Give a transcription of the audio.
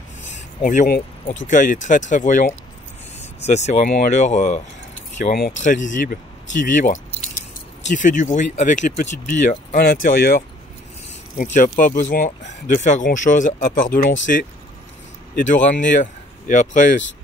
Environ, en tout cas, il est très très voyant. Ça, c'est vraiment un leurre qui est vraiment très visible, qui vibre, qui fait du bruit avec les petites billes à l'intérieur. Donc il n'y a pas besoin de faire grand chose à part de lancer et de ramener. Et après,